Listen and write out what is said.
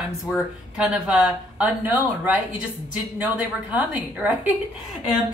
Were kind of unknown, right? You just didn't know they were coming, right? And